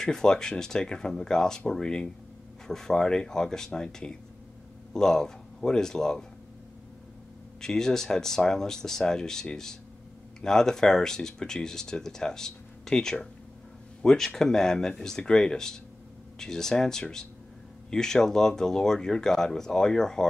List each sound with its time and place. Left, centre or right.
0.0 s speech: centre
7.6 s speech: centre